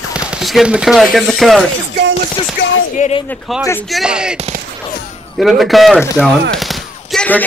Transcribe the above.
Just get in the car, get in the car. Let's just go, let's just go. Just get in the car. Just get in. Get in the car, Don. Get in